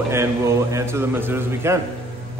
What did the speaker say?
And we'll answer them as soon as we can.